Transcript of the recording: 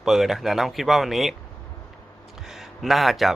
เปอร์นะดังนั้นผมคิดว่าวันนี้ น่าจะ